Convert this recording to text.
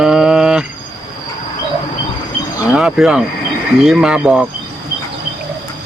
พี่น้อง ผีมาบอก